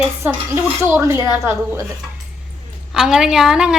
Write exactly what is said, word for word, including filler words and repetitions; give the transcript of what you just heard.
രസം. എന്റെ കുട്ടി ചോറുണ്ടില്ലേ നേരത്തെ? അത് അത് അങ്ങനെ ഞാൻ അങ്ങനെ.